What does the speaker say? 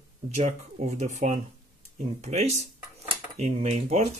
Jack of the fan in place in mainboard.